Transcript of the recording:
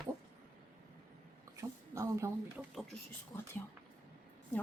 그쵸? 남은 병원비도 넣어줄 수 있을 것 같아요.